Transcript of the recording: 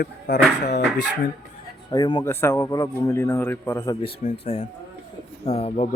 Para sa basement. Ay, yung mag-asawa pala bumili ng ref para sa basement na yan.